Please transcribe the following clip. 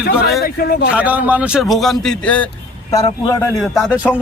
করে সাধারণ মানুষের ভোগান্তিতে তারা পুরাটা নিবে। তাদের।